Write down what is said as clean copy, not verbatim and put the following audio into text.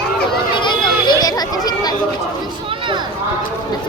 কোন দিকে কোন দিকে হচ্ছে ঠিক আছে।